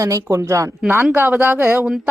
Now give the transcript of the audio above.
கொன்றான். நான்காவதாக உன்